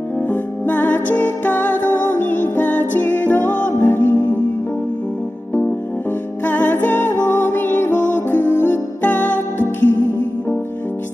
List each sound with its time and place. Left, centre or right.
0.3 s music: left
6.4 s music: left